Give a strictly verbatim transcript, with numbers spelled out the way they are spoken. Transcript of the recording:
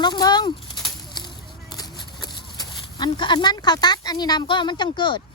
ลองเบิ่ง อันอันมันเขาตัด อันนี้นำก็มันจังเกิด